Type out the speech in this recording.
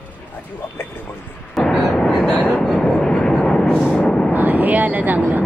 आजी आपल्याकडे पडली. हा, हे आलं चांगलं.